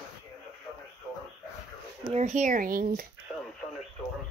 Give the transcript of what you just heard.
Your hearing. Some thunderstorms.